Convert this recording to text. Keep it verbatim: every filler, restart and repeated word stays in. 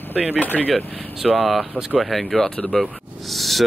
I think it'd be pretty good. So uh, let's go ahead and go out to the boat. So.